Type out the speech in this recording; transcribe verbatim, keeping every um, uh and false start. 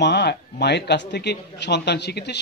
মা মায়ের কাছ থেকে সন্তান শিখেছে।